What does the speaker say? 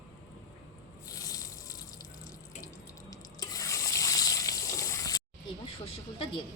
এবার সর্ষে ফুলটা দিয়ে দিই।